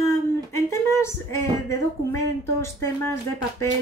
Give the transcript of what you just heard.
En temas de documentos, temas de papel,